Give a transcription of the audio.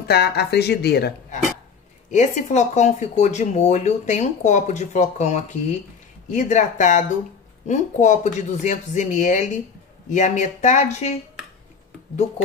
Tá a frigideira. Esse flocão ficou de molho, tem um copo de flocão aqui, hidratado, um copo de 200 ml e a metade do